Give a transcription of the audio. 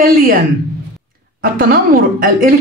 Rebellion. التنمر.